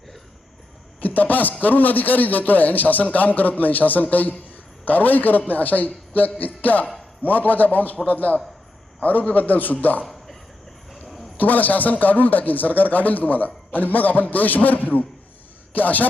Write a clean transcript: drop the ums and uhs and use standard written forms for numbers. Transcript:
की तपास करून अधिकारी देतोय आणि शासन काम करत नाही, शासन काही कारवाई करत नाही. अशा इतक्या इतक्या महत्त्वाच्या बॉम्बस्फोटातल्या आरोपीबद्दल सुद्धा तुम्हाला शासन काढून टाकेल, सरकार काढेल तुम्हाला. आणि मग आपण देशभर फिरू की अशा.